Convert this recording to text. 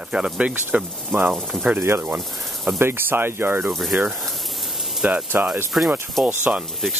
I've got a big, well, compared to the other one, a big side yard over here that is pretty much full sun, with the